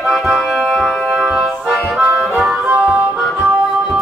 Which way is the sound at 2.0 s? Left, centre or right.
Centre.